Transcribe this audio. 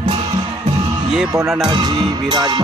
ये भोलानाथ जी विराजमान।